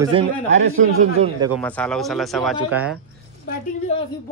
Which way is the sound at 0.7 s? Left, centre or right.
Right.